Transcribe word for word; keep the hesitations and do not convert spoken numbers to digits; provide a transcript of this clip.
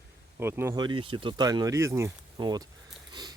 От, ну, горіхи тотально різні. От.